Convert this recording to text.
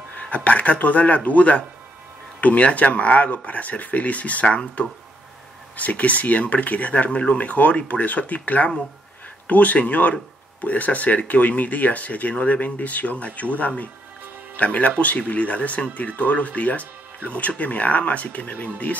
Aparta toda la duda. Tú me has llamado para ser feliz y santo. Sé que siempre quieres darme lo mejor y por eso a ti clamo. Tú, Señor, puedes hacer que hoy mi día sea lleno de bendición. Ayúdame. Dame la posibilidad de sentir todos los días lo mucho que me amas y que me bendices.